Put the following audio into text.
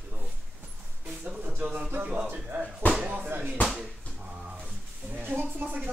けど、やっぱ立ち技の時はこう回すイメージで、基本つま先。